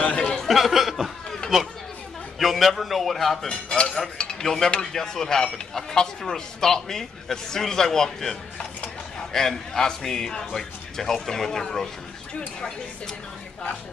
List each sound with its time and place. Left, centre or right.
0.0 s chuckle: left
0.5 s chuckle: centre
2.3 s a man's voice: centre
3.4 s speech: centre
4.2 s cutlery: centre
4.7 s speech: centre